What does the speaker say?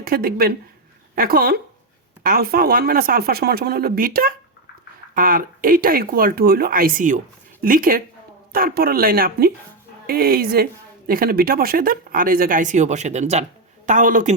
দেখবেন এখন alpha one minus alpha সমান সমান হলো বিটা, আর এইটা ইকুয়াল টু হইলো আইসিও। লিখে তারপরের লাইনে আপনি এই যে এখানে বিটা বসিয়ে দেন আর এই জায়গায় আইসিও বসিয়ে দেন, যান, তাহলেও কিন্তু।